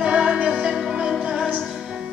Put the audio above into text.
De hacer cometas.